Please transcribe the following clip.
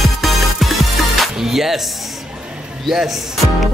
Yes. Yes.